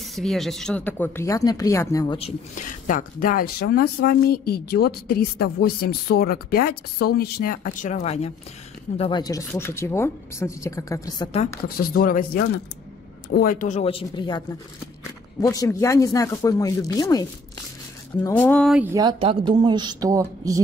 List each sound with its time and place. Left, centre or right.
0.0 s speech: centre
11.7 s speech: left; by 14.4 s centre
15.4 s speech: centre